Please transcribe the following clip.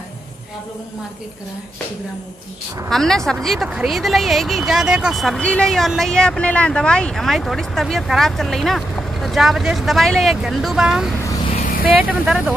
आप लोगों को मार्केट करा है शिवराम। हमने सब्जी तो खरीद ली है, ज़्यादा को सब्जी ली और ली है अपने लाए दवाई। हमारी थोड़ी सी तबीयत खराब चल रही ना, तो जा वजह से दवाई ली है, झंडू बाम, पेट में दर्द हो।